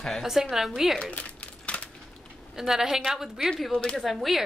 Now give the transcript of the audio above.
I was saying that I'm weird. And that I hang out with weird people because I'm weird.